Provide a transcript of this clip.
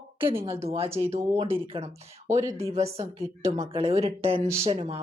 ഒക്കെ നിങ്ങൾ ദുആ ചെയ്തുകൊണ്ടിരിക്കണം. ഒരു ദിവസം കിട്ടും മക്കളെ, ഒരു ടെൻഷനും.